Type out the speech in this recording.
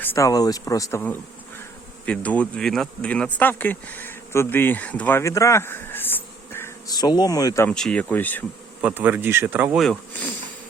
Ставилось просто під дві надставки, туди два відра з соломою там чи якоюсь потвердіше травою.